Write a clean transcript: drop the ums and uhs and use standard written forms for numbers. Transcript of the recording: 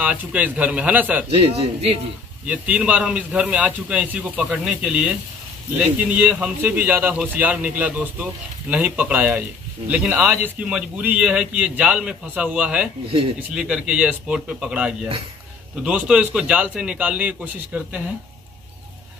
आ चुके हैं इस घर में, है ना सर? जी जी जी जी। ये 3 बार हम इस घर में आ चुके हैं इसी को पकड़ने के लिए, लेकिन ये हमसे भी ज़्यादा होशियार निकला दोस्तों, नहीं पकड़ाया ये। लेकिन आज इसकी मजबूरी ये है कि ये जाल में फंसा हुआ है, इसलिए करके ये स्पॉट पे पकड़ा गया है। तो दोस्तों इसको जाल से निकालने की कोशिश करते हैं।